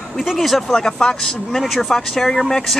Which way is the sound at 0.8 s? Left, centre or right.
Centre.